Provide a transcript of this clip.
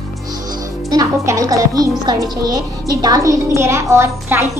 आपको camel colour ही use करने चाहिए। ये डार्क इल्यूजन भी दे रहा है और ब्राइट।